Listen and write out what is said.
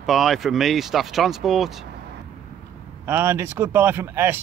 Bye from me, Staffs Transport. And it's goodbye from S.